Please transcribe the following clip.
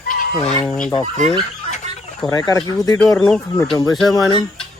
doctor കുറേ കറക്കി കുത്തിയിട്ട് പറഞ്ഞു 99%